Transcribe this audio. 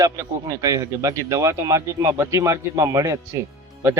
આપણે કોકને કહી શકીએ. બાકી દવા તો માર્કેટમાં, બધી માર્કેટમાં મળે જ છે બધા.